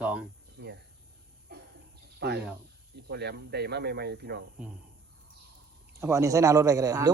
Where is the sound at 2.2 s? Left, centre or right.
Right.